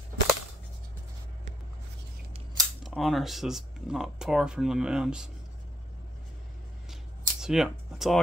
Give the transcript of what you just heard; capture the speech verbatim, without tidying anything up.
The Honors is not far from the Mims. So yeah, that's all.